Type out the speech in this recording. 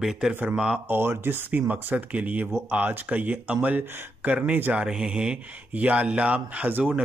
बेहतर फरमा और जिस भी मकसद के लिए वो आज का ये अमल करने जा रहे हैं, या अल्लाह हज़ूर।